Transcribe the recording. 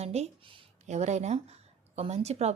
అండి. ఎవరైనా ఒక మంచి ప్రాపర్టీ.